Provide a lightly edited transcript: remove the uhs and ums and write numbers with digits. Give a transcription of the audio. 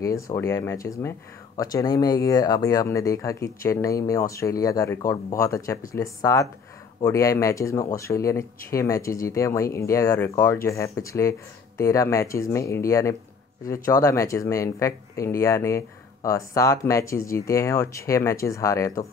Against ODI matches में। और चेन्नई में ये अभी हमने देखा कि चेन्नई में ऑस्ट्रेलिया का रिकॉर्ड बहुत अच्छा है। पिछले 7 ओडीआई मैचेस में ऑस्ट्रेलिया ने 6 मैचेस जीते हैं। वहीं इंडिया का रिकॉर्ड जो है पिछले 13 मैचेस में इंडिया ने, पिछले 14 मैचेस में इनफैक्ट इंडिया ने 7 मैचेस जीते हैं और 6 मैचेस हारे हैं। तो।